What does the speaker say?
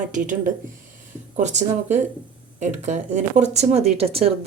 മാറ്റിയിട്ടുണ്ട്. കുറച്ച് നമുക്ക് എടുക്കാം. ഇതിന് കുറച്ച് മതി കേട്ടോ, ചെറുത്.